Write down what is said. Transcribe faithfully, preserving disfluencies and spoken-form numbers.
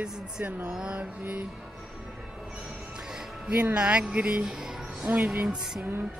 três e dezenove. Vinagre, um e vinte e cinco.